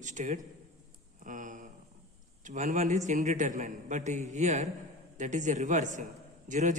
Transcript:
State 1 1 is indeterminate, but here that is a reverse. 0